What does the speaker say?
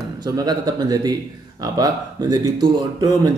Semoga tetap menjadi apa? Menjadi tulodo,